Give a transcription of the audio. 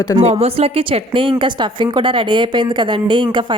మోమోస్లకి చట్నీ ఇంకా స్టఫింగ్ కూడా రెడీ అయిపోయింది కదండి. ఇంకా.